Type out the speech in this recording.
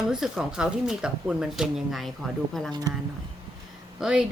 รู้สึกของเขาที่มีต่อคุณมันเป็นยังไง ขอดูพลังงานหน่อย เฮ้ย